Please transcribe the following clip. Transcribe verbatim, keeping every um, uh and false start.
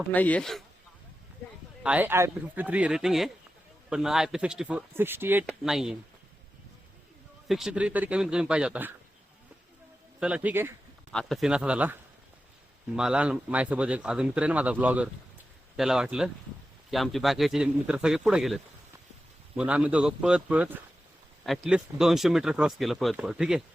नाही आहे आहे I P fifty three rating आहे, पण I P sixty four sixty eight नाही आहे. सिक्स्टी थ्री तरी कमीत कमी पाहिजे होता. चला, ठीक आहे. आता सीन असा झाला, मला आणि माझ्यासोबत एक अजून मित्र आहे ना माझा ब्लॉगर, त्याला वाटलं की आमचे बाकीचे मित्र सगळे पुढे गेलेत, म्हणून आम्ही दोघं पळत पळत ॲटलिस्ट दोनशे मीटर क्रॉस केलं पळत पळत. ठीक आहे.